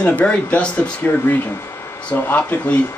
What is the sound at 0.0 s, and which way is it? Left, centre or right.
Speech, centre.